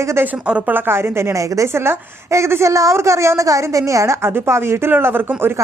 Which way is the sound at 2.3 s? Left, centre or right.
Right.